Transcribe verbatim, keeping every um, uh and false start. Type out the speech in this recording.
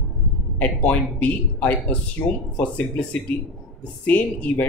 At point B, I assume for simplicity the same event.